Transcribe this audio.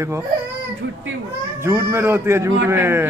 देखो झूठी झूठ में रोती है, झूठ में।